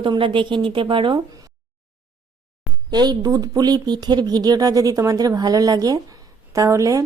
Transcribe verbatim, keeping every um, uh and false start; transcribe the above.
তোমরা দেখে নিতে পারো। এই দুধ পুলি পিঠের ভিডিওটা যদি তোমাদের ভালো লাগে তাহলে।